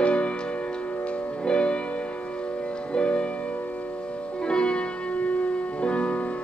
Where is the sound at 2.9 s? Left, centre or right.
Left.